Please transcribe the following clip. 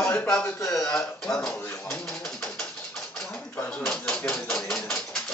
He probably said, I don't really want. Just give it to me.